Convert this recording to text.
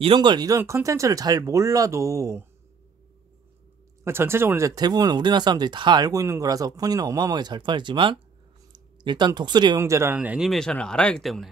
이런 컨텐츠를 잘 몰라도 전체적으로 이제 대부분 우리나라 사람들이 다 알고 있는 거라서 포니는 어마어마하게 잘 팔지만 일단 독수리 오형제라는 애니메이션을 알아야 하기 때문에.